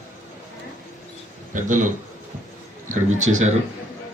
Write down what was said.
పెద్దలు ఇక్కడ విచ్చేశారు.